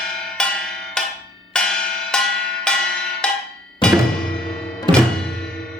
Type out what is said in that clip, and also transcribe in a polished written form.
(no speech)